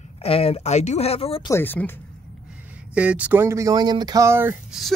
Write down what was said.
And I do have a replacement. It's going to be going in the car soon.